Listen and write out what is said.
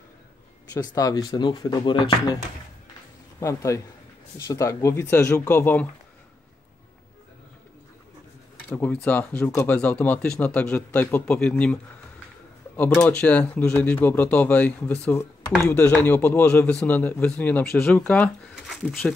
Przestawić ten uchwyt oburęczny. Mam tutaj jeszcze tak głowicę żyłkową. Ta głowica żyłkowa jest automatyczna, także tutaj po odpowiednim obrocie, dużej liczby obrotowej i uderzeniu o podłoże wysunie nam się żyłka i przy